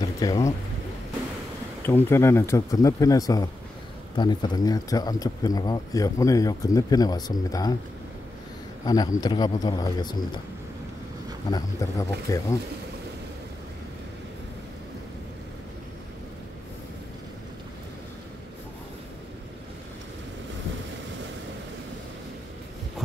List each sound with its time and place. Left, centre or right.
0.2 s speech: centre
1.9 s speech: centre
8.8 s speech: centre
11.5 s speech: centre